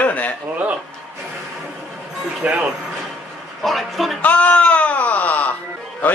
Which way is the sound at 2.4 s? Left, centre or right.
Right.